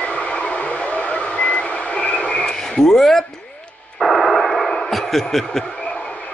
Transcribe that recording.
Whoop!